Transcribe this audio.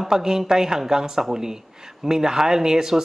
Paghihintay hanggang sa huli. Minahal ni Jesus.